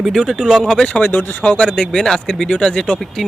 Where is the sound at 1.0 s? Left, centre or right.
Left.